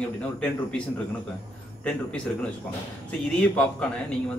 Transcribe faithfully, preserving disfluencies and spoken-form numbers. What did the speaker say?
அப்படின்னா ஒரு டென் ருபீஸ்ன்னு இருக்குன்னு டென் ருபீஸ் இருக்குன்னு வச்சுக்கோங்க. ஸோ இதே பாப்கார்னை நீங்கள் வந்து.